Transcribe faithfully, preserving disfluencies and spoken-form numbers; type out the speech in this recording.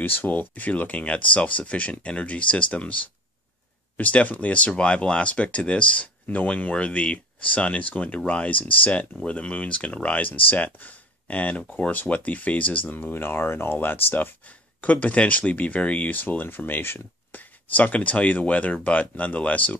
Useful if you're looking at self-sufficient energy systems. There's definitely a survival aspect to this, knowing where the sun is going to rise and set, and where the moon's going to rise and set, and of course what the phases of the moon are and all that stuff could potentially be very useful information. It's not going to tell you the weather, but nonetheless it